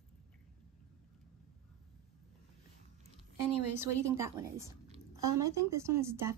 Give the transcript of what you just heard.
Anyways, what do you think that one is? I think this one is definitely.